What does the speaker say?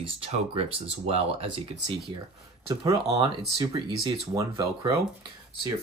These toe grips as well, as you can see here. To put it on, it's super easy. It's one Velcro. So your